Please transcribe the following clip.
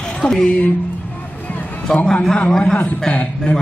ปี 2558 ใน